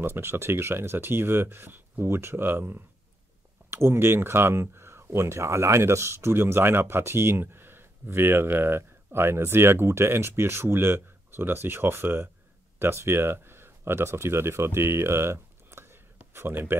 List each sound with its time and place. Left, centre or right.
0.0 s speech: right